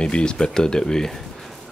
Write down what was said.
Maybe it's better that way.